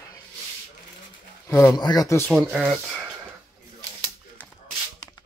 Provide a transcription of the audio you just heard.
I got this one at